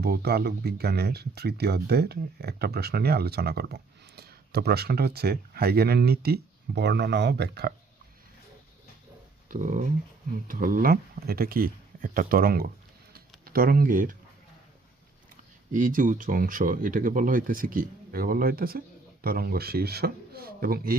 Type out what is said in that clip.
ভৌত আলোক বিজ্ঞানের তৃতীয় অধ্যায়ের একটা প্রশ্ন নিয়ে আলোচনা করব। তো প্রশ্নটা হচ্ছে হাইগেনের নীতি বর্ণনা ও ব্যাখ্যা। তো ধরলাম এটা কি একটা তরঙ্গ। তরঙ্গের এই যে উঁচু অংশ এটাকে বলা হইতেছে কি? এটাকে বলা হইতেছে তরঙ্গ শীর্ষ, এবং এই